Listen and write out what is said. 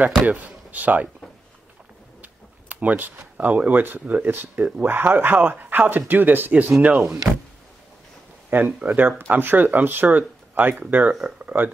Effective site. How to do this is known, and there I'm sure there.